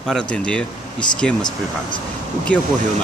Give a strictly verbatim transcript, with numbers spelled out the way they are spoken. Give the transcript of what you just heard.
Para atender esquemas privados. O que ocorreu na